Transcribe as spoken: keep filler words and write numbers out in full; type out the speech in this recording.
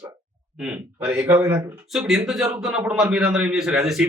ఉమ్. మరి ఎక్కడ పోయినట్టు? సో ఇప్పుడు ఎంత జరుగుతున్నప్పుడు మరి మీరందరూ ఏం చేశారు యాజ్?